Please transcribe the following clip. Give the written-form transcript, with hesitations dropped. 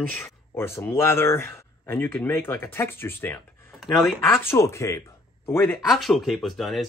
Or some leather, and you can make like a texture stamp. Now the actual cape, the way the actual cape was done is